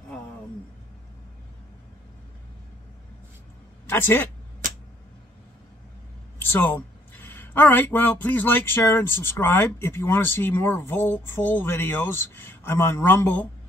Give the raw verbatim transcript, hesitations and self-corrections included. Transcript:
Um, that's it. So, all right. Well, please like, share, and subscribe. If you want to see more full, full videos, I'm on Rumble.